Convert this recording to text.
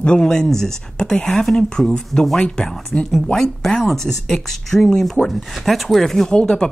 the lenses, but they haven't improved the white balance. And white balance is extremely important. That's where if you hold up a